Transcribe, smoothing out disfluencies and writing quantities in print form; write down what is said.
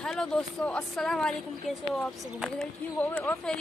Hello दोस्तों, अस्सलाम वालेकुम। कैसे हो आप सब? उम्मीद है ठीक हो गए और।